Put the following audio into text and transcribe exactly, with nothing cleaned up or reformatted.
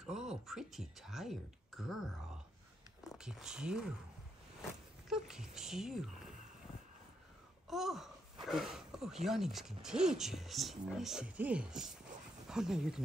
Oh, pretty tired girl. Look at you. Look at you. Oh, oh, yawning's contagious. Yes, it is. Oh, now you're gonna.